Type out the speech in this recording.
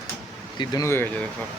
তীর ধনুক হয়ে গেছে সব।